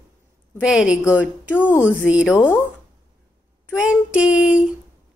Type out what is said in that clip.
Very good. 2 0 20.